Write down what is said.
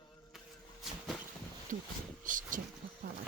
Тут ще попала.